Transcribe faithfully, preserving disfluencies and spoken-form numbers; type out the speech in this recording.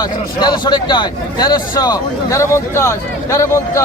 তেরোশো টাকায়, তেরোশো, তেরো পঞ্চাশ, তেরো পঞ্চাশ।